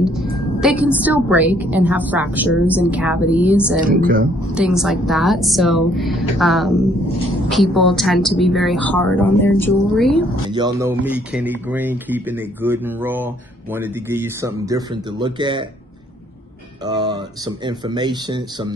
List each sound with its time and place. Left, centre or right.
0.0 s a woman's voice: centre
3.8 s speech: right
4.6 s a woman's voice: centre
10.5 s a woman's voice: centre
16.8 s speech: centre